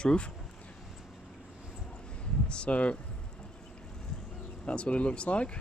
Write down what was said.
Roof. So that's what it looks like.